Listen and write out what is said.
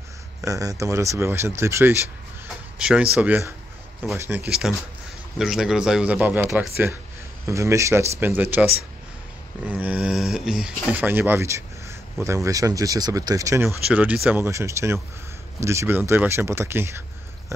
to może sobie właśnie tutaj przyjść, wsiąść sobie, no właśnie jakieś tam różnego rodzaju zabawy, atrakcje wymyślać, spędzać czas i fajnie bawić. Bo tak mówię, siądziecie sobie tutaj w cieniu, czy rodzice mogą siąść w cieniu, dzieci będą tutaj właśnie po takiej